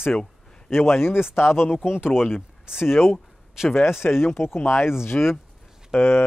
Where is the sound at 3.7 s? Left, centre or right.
Left.